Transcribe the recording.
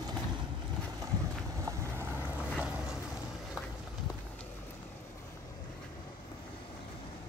(no speech)